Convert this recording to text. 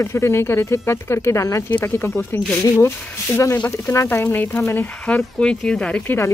छोटे छोटे नहीं करे थे, कट करके डालना चाहिए ताकि कंपोस्टिंग जल्दी हो। इस बार मेरे पास इतना टाइम नहीं था, मैंने हर कोई चीज़ डायरेक्ट ही डाली।